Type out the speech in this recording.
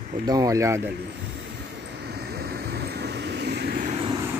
Vou dar uma olhada ali.